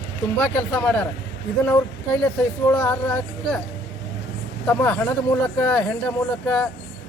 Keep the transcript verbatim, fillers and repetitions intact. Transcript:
ತುಂಬ ಕೆಲಸ ಮಾಡ್ಯಾರ. ಇದನ್ನ ಅವ್ರ ಕೈಲೇ ಸಹಿಸ್ಕೊಳ್ಳೋಕೆ ತಮ್ಮ ಹಣದ ಮೂಲಕ, ಹೆಂಡ ಮೂಲಕ.